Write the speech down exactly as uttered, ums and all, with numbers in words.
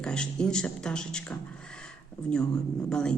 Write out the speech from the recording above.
Якась інша пташечка в нього маленька.